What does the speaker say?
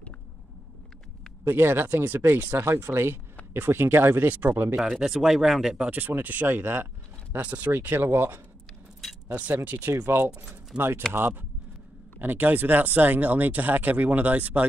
But yeah, that thing is a beast. So hopefully, if we can get over this problem about it, there's a way around it, but I just wanted to show you that. That's a 3 kilowatt, a 72 volt motorhub. And it goes without saying that I'll need to hack every one of those spokes.